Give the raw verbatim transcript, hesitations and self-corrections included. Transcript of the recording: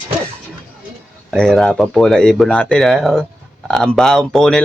Mahirapan po ng ibon natin. Eh. Ang baon po nila.